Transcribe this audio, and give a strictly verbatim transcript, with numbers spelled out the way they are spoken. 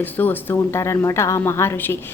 వస్తూ వస్తూ ఉంటారనమాట ఆ మహర్షి.